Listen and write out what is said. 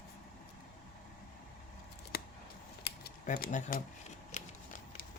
แป๊บนะครับ